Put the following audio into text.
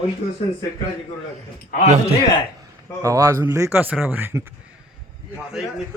Sunset, काळजी करू नका. अहो, अजून लय कासरापर्यंत. माझा एक मित्र.